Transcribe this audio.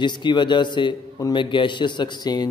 जिसकी वजह से उनमें गैशियस एक्सचेंज।